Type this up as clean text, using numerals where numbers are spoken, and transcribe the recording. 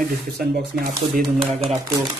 Description box में आपको दे दूंगा, अगर आपको।